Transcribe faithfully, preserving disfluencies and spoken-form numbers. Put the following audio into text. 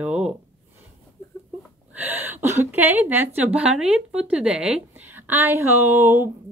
Okay, that's about it for today. I hope.